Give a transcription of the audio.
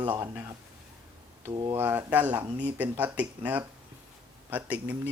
ร้อนๆนะครับ ตัวด้านหลังนี่เป็นพลาสติกนะครับ พลาสติกนิ่มๆ